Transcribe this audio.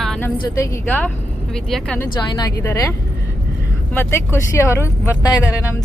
ನಮ್ಮ ಜೊತೆಗೀಗ ವಿದ್ಯಾಖಾನು ಜಾಯ್ನ್ ಆಗಿದ್ದಾರೆ, ಮತ್ತೆ ಖುಷಿ ಅವರು ಬರ್ತಾ ಇದ್ದಾರೆ ನಮ್ಮ.